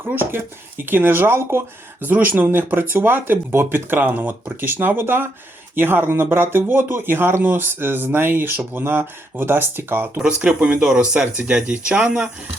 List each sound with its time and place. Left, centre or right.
0.1 s speech: right
2.0 s speech: right
10.2 s speech: centre